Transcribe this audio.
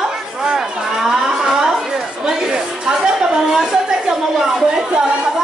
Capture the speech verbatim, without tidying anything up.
好，好，我们好，跟爸爸妈妈说再见，我们往回走了，好不好？